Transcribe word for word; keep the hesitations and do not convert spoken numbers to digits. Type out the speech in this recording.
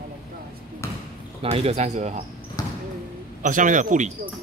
哪一个三十二号？哦，下面那个布里。